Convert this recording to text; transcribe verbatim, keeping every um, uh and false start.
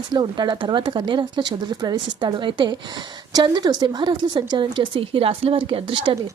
ఉంటాడు. ఆ తర్వాత కన్యారాశిలో చంద్రుడు ప్రవేశిస్తాడు. అయితే చంద్రుడు సింహరాశిలో సంచారం చేసి ఈ రాశుల వారికి అదృష్టాన్ని